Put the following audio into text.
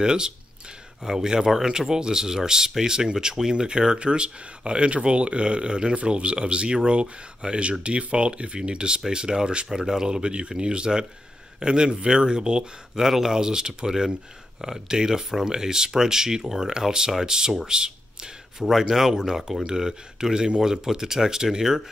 Is. We have our interval. This is our spacing between the characters. An interval of 0 is your default. If you need to space it out or spread it out a little bit, you can use that. And then variable, that allows us to put in data from a spreadsheet or an outside source. For right now, we're not going to do anything more than put the text in here.